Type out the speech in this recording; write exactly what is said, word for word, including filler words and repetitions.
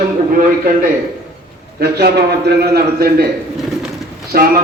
ഉപയോഗിക്കണ്ടേ? രക്ഷാപ്രവർത്തനങ്ങൾ നടത്തേണ്ടേ? സാമ.